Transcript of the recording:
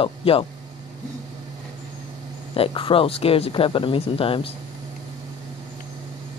Yo. That crow scares the crap out of me sometimes.